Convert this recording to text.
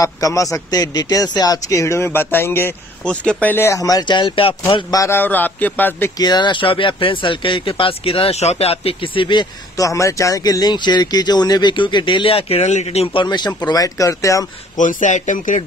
आप कमा सकते हैं, डिटेल से आज के वीडियो में बताएंगे। उसके पहले हमारे चैनल पे आप फर्स्ट बार आए और आपके पास भी किराना शॉप या फ्रेंड सर्कल के पास किराना शॉप है आपके किसी भी, तो हमारे चैनल की लिंक शेयर कीजिए उन्हें भी, क्योंकि डेली आप किराना related information provide करते हैं हम। कौन से आइटम के।